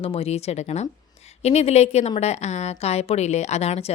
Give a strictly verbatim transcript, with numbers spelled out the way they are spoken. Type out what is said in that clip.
ഒന്ന് മൊരിയിച്ചെടുക്കണം. ഇനി ഇതിലേക്ക് നമ്മുടെ കായപ്പൊടിയില്ലേ, അതാണ്.